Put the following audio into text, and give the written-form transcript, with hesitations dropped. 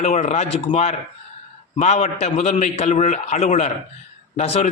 அலுவலர் ராஜ்குமார், மாவட்ட முதன்மை கல்வி அலுவலர்.